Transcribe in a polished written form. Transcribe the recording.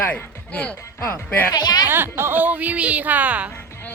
นี่แปลก โอโอวีวีค่ะ